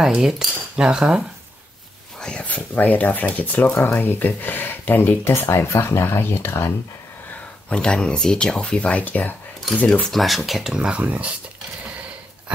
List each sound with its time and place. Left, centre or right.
0.0 s cutlery: centre
2.1 s a sound: centre
2.4 s speech: left
7.7 s speech: centre
10.1 s cutlery: centre